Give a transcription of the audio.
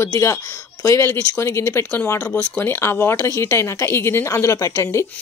కొద్దిగా పొయ్యి వెలిగించుకొని గిన్నె పెట్టుకొని వాటర్ పోసుకొని ఆ వాటర్ హీట్ అయినాక ఈ గిన్నెని అందులో పెట్టండి.